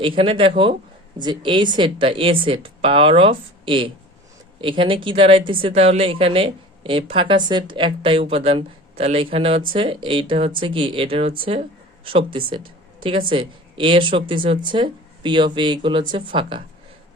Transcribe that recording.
এখানে দেখো যে এই সেটটা A set, power of A, এখানে কি দাঁড়াইতেছে তাহলে? এখানে ফাঁকা সেট একটাই উপাদান, তাহলে এখানে হচ্ছে এইটা হচ্ছে কি, এটা হচ্ছে শক্তি সেট, ঠিক আছে? এ এর শক্তি হচ্ছে P of A equal হচ্ছে ফাঁকা।